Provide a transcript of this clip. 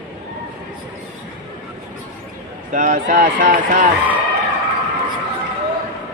Sa.